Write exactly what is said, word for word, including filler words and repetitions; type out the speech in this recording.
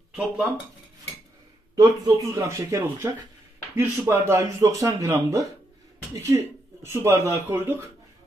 Toplam dört yüz otuz gram şeker olacak. Bir su bardağı yüz doksan gramdı. iki su bardağı koyduk.